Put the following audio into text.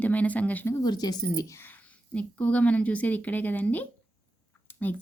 విధమైన సంఘర్షణకు గురిచేస్తుంది. ఎక్కువగా మనం చూసేది ఇక్కడే కదండి.